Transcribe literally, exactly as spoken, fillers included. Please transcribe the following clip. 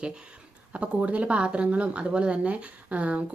അപ്പോൾ കൂടുതൽ പാത്രങ്ങളും അതുപോലെ തന്നെ.